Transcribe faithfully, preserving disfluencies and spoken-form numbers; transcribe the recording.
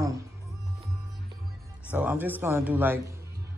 So I'm just gonna do like